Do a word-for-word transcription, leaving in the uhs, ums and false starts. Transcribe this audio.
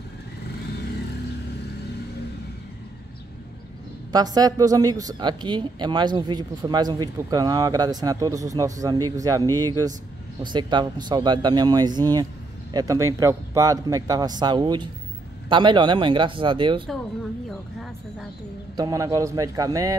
Tá certo, meus amigos, aqui é mais um vídeo, foi mais um vídeo pro canal, agradecendo a todos os nossos amigos e amigas. Você que tava com saudade da minha mãezinha, é também preocupado como é que tava a saúde. Tá melhor, né, mãe? Graças a Deus. Tô melhor, graças a Deus. Tomando agora os medicamentos.